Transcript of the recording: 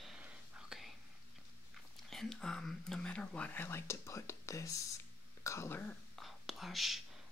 Okay. And no matter what, I like to put this color blush.